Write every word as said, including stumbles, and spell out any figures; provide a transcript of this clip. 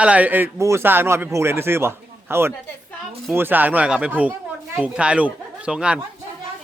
อะไรไอ้หมูสร้างน้อยไปผูกเลยซื้อบ่ฮะอด หมูสร้างน้อยกับไปผูกผูกถ่ายรูปส่งงาน